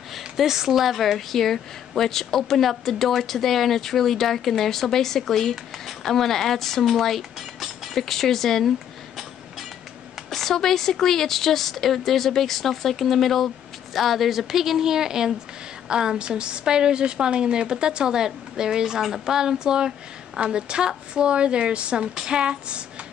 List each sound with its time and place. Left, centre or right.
0.4 s a woman's voice: centre
7.9 s a woman's voice: centre
10.1 s a woman's voice: centre; by 23.0 s right